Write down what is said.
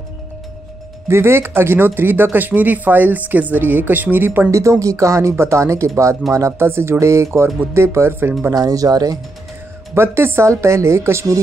Vivek Agnihotri the Kashmiri files के जरिए कश्मीरी पंडितों की कहानी बताने के बाद मानवता से जुड़े एक और मुद्दे पर फिल्म बनाने जा रहे हैं। 32 साल पहले कश्मीरी